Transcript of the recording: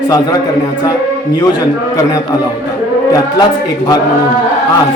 साजरा करण्याचा नियोजन करण्यात आला होता. त्यातलाच एक भाग म्हणून आज.